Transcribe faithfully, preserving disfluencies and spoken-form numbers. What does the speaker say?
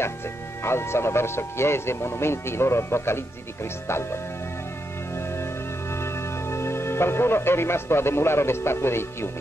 Piazze, alzano verso chiese e monumenti i loro vocalizzi di cristallo. Qualcuno è rimasto ad emulare le statue dei fiumi.